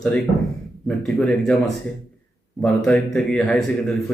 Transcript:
তারিখ মেট্রিকর এক্সাম আছে, 12 তারিখ থাকি হায়ার সেকেন্ডারি।